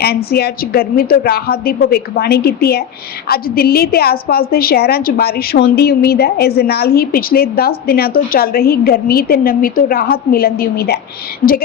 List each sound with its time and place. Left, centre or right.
0.0 s a woman's voice: left